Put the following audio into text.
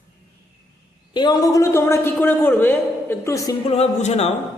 এই অঙ্কগুলো তোমরা কি করে করবে একটু সিম্পলভাবে বুঝে নাও।